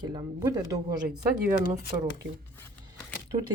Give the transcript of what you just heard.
Буде довго жити за 90 років. Тут.